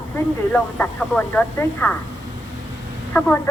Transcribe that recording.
ขึ้นหรือลงจากขบวนรถด้วยค่ะ ขบวน